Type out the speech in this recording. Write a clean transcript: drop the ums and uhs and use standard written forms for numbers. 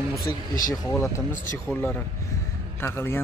Bo'lsak, eshik holatimiz, чехол lari taqilgan.